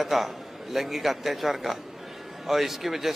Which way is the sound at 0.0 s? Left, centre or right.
Centre.